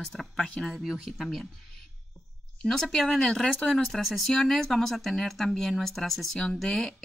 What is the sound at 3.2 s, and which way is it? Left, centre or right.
Speech, centre.